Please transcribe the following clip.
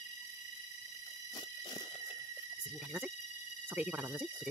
यसरी निकालेर चाहिँ सबै एकैपल्ट गरेर चाहिँ।